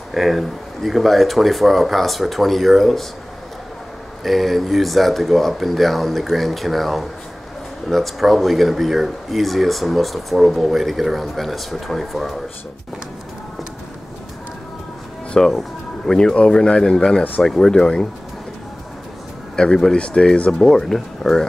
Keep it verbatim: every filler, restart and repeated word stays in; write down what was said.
And you can buy a twenty-four hour pass for twenty euros and use that to go up and down the Grand Canal. And that's probably gonna be your easiest and most affordable way to get around Venice for twenty-four hours. So, so when you overnight in Venice like we're doing, everybody stays aboard, or